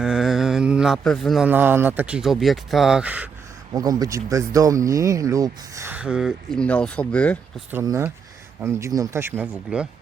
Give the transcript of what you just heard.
Na pewno na takich obiektach mogą być bezdomni lub inne osoby postronne. Mam dziwną taśmę w ogóle.